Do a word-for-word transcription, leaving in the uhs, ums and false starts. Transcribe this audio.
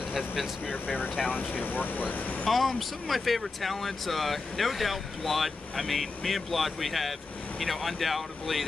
Has been some of your favorite talents you have worked with? Um, some of my favorite talents, uh, no doubt Blood. I mean, me and Blood, we have, you know, undoubtedly.